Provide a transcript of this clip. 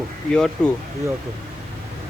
EO2। EO2।